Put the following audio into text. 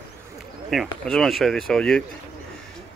Anyway, I just want to show this old ute.